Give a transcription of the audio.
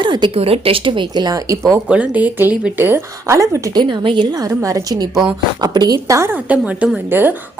தாராத்தைக்கு ஒரு டெஸ்ட் வைக்கலாம். இப்போ குழந்தைய கிள்ளி விட்டு அள விட்டுட்டு நாம எல்லாரும் மறைச்சு நிற்போம். அப்படியே தாராத்தை மட்டும் வந்து